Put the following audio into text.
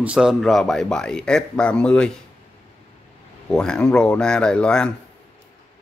Sơn R77 S30 của hãng Rona Đài Loan.